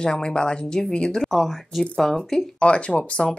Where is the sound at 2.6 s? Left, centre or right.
Left.